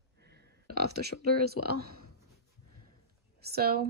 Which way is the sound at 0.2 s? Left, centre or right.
Right.